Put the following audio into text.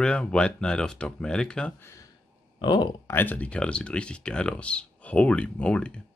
Rare, White Knight of Dogmatika. Oh, Alter, die Karte sieht richtig geil aus. Holy moly.